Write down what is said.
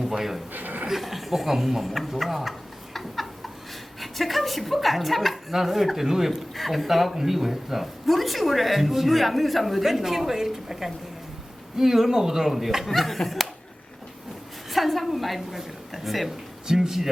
봐요. 볶아 먹으면 몸 좋아. 저하고 싶을까? 난 어릴 때 누에 뽕 따갖고 미고 했어. 그렇지 그래. 진실이야. 누이 안 먹는 사람 어디 있노? 근데 피부가 이렇게밖에 안 돼. 이게 얼마 보더라고요. 산삼은 많이 부가 그렇다. 쌤. 짐실이.